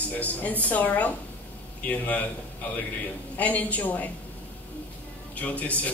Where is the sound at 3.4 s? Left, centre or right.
Centre.